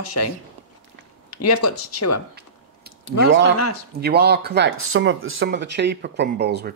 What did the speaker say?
You have got to chew them. Well, nice. You are correct. Some of the cheaper crumbles we've